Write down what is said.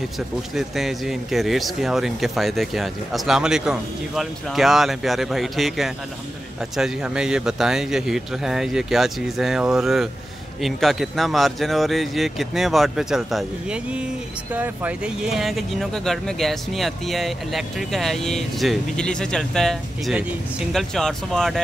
से पूछ लेते हैं जी इनके रेट्स क्या हैं और इनके फ़ायदे क्या हैं जी। अस्सलाम वालेकुम। जी वालेकुम सलाम। क्या हाल है प्यारे भाई, ठीक हैं? अल्हम्दुलिल्लाह। अच्छा जी, हमें ये बताएं ये हीटर हैं, ये क्या चीज़ है और इनका कितना मार्जिन है और ये कितने वाट पे चलता है जी? ये जी इसका फ़ायदे ये हैं कि जिन्हों के घर में गैस नहीं आती है, इलेक्ट्रिक है ये जी, बिजली से चलता है, ठीक है जी। सिंगल 400 वाट है।